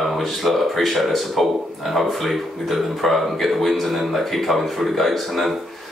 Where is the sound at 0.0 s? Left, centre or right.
Centre.